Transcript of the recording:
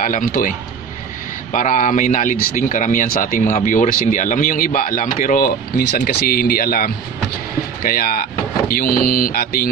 Alam to eh. Para may knowledge din karamihan sa ating mga viewers hindi alam. Yung iba alam pero minsan kasi hindi alam. Kaya yung ating